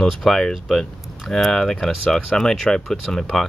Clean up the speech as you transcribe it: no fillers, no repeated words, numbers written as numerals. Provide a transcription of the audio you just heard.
Those pliers, but that kind of sucks. I might try put some epoxy.